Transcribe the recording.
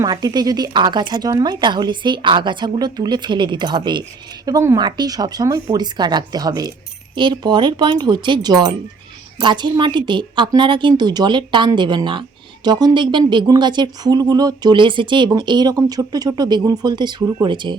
মাটিতে যদি আগাছা জন্মায় তাহলে সেই আগাছাগুলো তুলে ফেলে দিতে হবে এবং মাটি সবসময় পরিষ্কার রাখতে হবে। এর পরের পয়েন্ট হচ্ছে জল। গাছের মাটিতে আপনারা কিন্তু জলের টান দেবেন না। যখন দেখবেন বেগুন গাছের ফুলগুলো চলে এসেছে এবং এই রকম ছোট্ট ছোট্ট বেগুন ফলতে শুরু করেছে,